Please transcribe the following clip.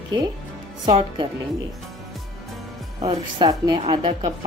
के सॉर्ट कर लेंगे और साथ में आधा कप।